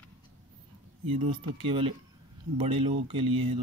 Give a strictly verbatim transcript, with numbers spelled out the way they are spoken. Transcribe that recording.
ये दोस्तों केवल बड़े लोगों के लिए है।